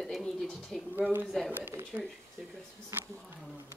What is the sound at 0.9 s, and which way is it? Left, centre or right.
Speech, right.